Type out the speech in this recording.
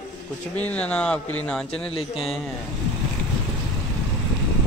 कुछ भी नहीं लेना, आपके लिए नान चने लेके आए हैं।